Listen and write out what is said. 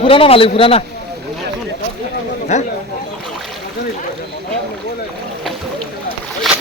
পুরানা মালিক, পুরানা। হ্যাঁ।